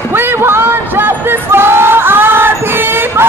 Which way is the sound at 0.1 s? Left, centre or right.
Right.